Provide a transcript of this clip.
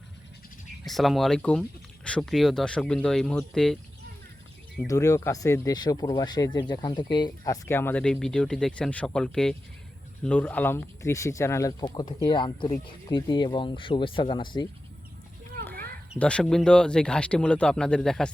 আসসালামু আলাইকুম সুপ্রিয় দর্শকবৃন্দ, এই মুহূর্তে দূরে ও কাছে, দেশে ও প্রবাসে যে যেখান থেকে আজকে আমাদের এই ভিডিওটি দেখছেন সকলকে নূর আলম কৃষি চ্যানেলের পক্ষ থেকে আন্তরিক প্রীতি এবং শুভেচ্ছা জানাচ্ছি। দর্শকবৃন্দ, যে ঘাসটি মূলত আপনাদের দেখাচ্ছি।